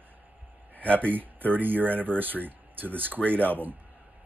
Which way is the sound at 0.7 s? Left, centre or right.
Left.